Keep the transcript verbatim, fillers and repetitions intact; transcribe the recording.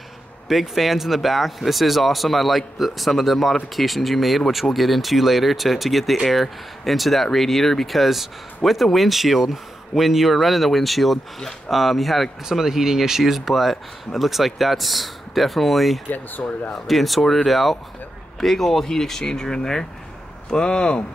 Big fans in the back. This is awesome. I like the, some of the modifications you made, which we'll get into later, to, to get the air into that radiator, because with the windshield, when you were running the windshield, Yep. um, you had a, some of the heating issues, but it looks like that's definitely getting sorted out. Getting sorted out. Yep. Big old heat exchanger in there. Boom.